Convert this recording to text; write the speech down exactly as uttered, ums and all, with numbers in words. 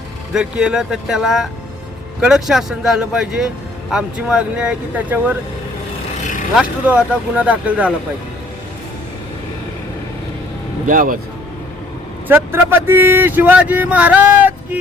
जर केलं तर त्याला कडक शासन झालं पाहिजे. आमची मागणी आहे की त्याच्यावर राष्ट्रद्रोहाचा गुन्हा दाखल झाला पाहिजे. द्या आवाज. छत्रपती शिवाजी महाराज की.